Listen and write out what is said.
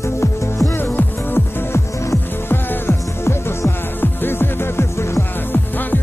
Two. Madness, step aside. He's in a different class. And